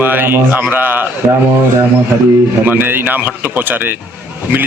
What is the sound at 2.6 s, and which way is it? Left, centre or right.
A man's voice, right.